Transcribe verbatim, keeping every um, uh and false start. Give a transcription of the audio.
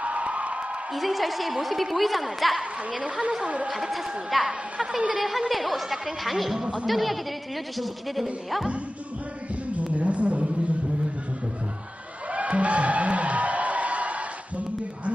이승철 씨의 모습이 보이자마자 강내는 환호성으로 가득 찼습니다. 학생들의 환대로 시작된 강의, 어떤 이야기들을 들려주실지 기대되는데요. 좀 환하게 키면 좋은데 학생들 얼굴이 좀 보이면 더 좋을 것 같아요. 그렇죠. 네. 전국의 많은